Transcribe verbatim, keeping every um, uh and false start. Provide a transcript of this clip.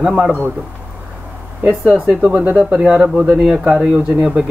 ಮಾಡಬಹುದು. ಎಸ್, ಸೇತುಬಂಧದ ಪರಿಹಾರ ಬೋಧನೆಯ ಕಾರ್ಯಯೋಜನೆಯ ಬಗ್ಗೆ.